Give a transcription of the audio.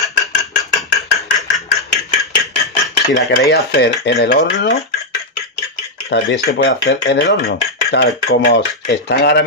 Si la queréis hacer en el horno, también se puede hacer en el horno. Tal como están ahora.